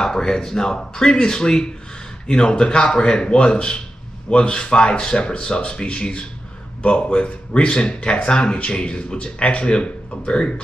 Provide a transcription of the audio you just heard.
Copperheads. Now, previously, you know, the copperhead was 5 separate subspecies, but with recent taxonomy changes, which is actually a very